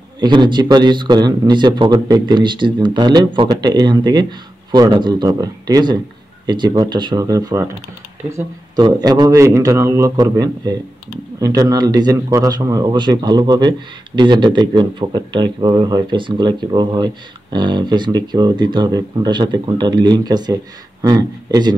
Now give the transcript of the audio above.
এখানে zipper use করেন, নিচে পকেট ব্যাগ দেন, স্টিচ দেন, তাহলে পকেটটা এখান থেকে পুরোটা তুলতে হবে, ঠিক আছে, এই জিপারটা সহকারে পুরোটা, ঠিক আছে। তো এভাবে ইন্টারনালগুলো করবেন। ইন্টারনাল ডিজাইন করার সময় অবশ্যই ভালোভাবে ডিজাইনটা দেখবেন, পকেটটা কীভাবে হয়, ফেসিংগুলো কীভাবে হয়, ফেসিংটা কীভাবে দিতে হবে, কোনটার সাথে কোনটার লিঙ্ক আছে, হ্যাঁ, এই জিনিস।